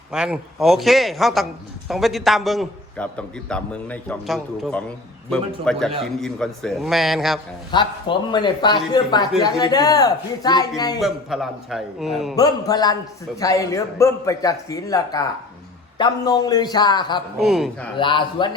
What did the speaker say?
มันโอเคเขาต้องไปติดตามเบิง ครับต้องติดตามเมืองในช่อง ช่อง YouTube ของเบิ้มประจักษ์ศิลป์อินคอนเสิร์ต แมนครับ ครับผมมันเนี่ยฝากคือฝากเสียงเลยเด้อพี่ชายไง เบิ้มพลานชัย อืม เบิ้มพลันชัยหรือเบิ้มประจักษ์ศิลป์ละกะจำนงลือชาครับ อืม ลาสวน